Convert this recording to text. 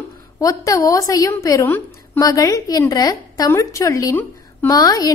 ஒத்த ஓசையும் பெறும் மகள் என்ற தமிழ்ச் சொல்லின் மா.